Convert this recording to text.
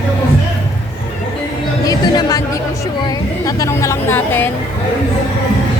Dito naman, di ko sure. Tatanong na lang natin.